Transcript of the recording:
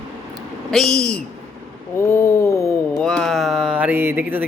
এই ও আরে দেখি তো।